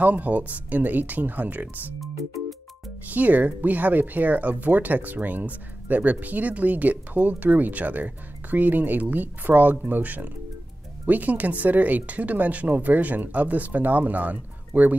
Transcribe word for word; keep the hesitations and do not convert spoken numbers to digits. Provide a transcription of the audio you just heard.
Helmholtz in the eighteen hundreds. Here we have a pair of vortex rings that repeatedly get pulled through each other, creating a leapfrog motion. We can consider a two-dimensional version of this phenomenon where we